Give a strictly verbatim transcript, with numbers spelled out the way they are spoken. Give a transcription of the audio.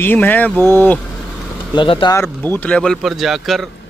Team है वो लगातार बूथ लेवल पर जाकर।